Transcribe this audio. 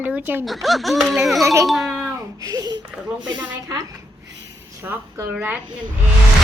รู้ใจหนูจริงๆเลย นาวตกลงเป็นอะไรคะ ช็อกโกแลตนั่นเอง